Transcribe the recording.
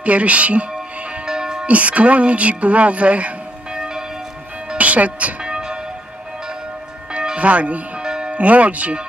Piersi i skłonić głowę przed wami, młodzi.